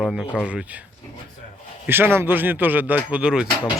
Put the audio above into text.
Правильно кажуть. І ще нам повинні теж дати по дорозі там.